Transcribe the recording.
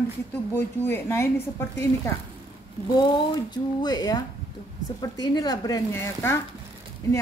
Di situ Bojue. Nah, ini seperti ini Kak. Bojue ya. Tuh, seperti inilah brandnya ya Kak. Ini